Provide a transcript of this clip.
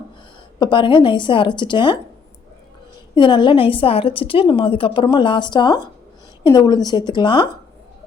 இப்போ பாருங்கள், நைஸாக அரைச்சிட்டேன். இதை நல்லா நைஸாக அரைச்சிட்டு நம்ம அதுக்கப்புறமா லாஸ்ட்டாக இந்த உளுந்து சேர்த்துக்கலாம்.